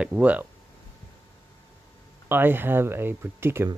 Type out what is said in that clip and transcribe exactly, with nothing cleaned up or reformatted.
Well, I have a predicament.